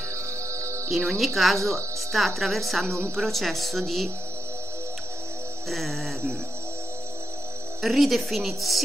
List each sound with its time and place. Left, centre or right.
0.1 s music: right
0.8 s speech: centre
1.6 s speech: right
2.1 s speech: centre
5.7 s speech: centre
7.8 s speech: centre